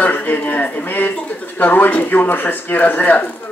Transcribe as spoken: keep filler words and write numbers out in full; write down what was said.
Рождения, имеет второй юношеский разряд.